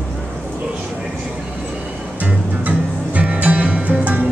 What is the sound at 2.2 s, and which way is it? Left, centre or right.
Music, right.